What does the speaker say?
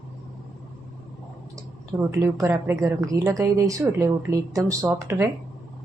તો રોટલી ઉપર આપણે ગરમ ઘી લગાવી દઈશું એટલે રોટલી એકદમ સોફ્ટ રહે.